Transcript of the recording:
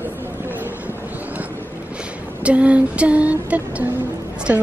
Dun, dun, dun, dun. Still.